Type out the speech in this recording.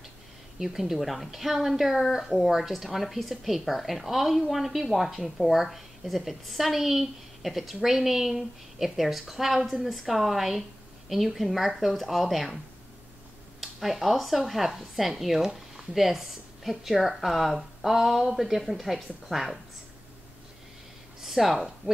You can do it on a calendar or just on a piece of paper. And all you want to be watching for is if it's sunny, if it's raining, if there's clouds in the sky, and you can mark those all down. I also have sent you this picture of all the different types of clouds. So, with